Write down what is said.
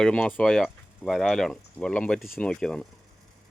7 മാസമായ വരാലാണ്, വെള്ളം വറ്റിച്ച് നോക്കിയതാണ്.